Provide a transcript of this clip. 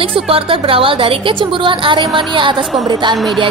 Supporter berawal dari kecemburuan Aremania atas pemberitaan media